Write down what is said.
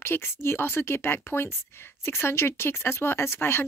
Kicks, you also get back points, 600 kicks as well as 500.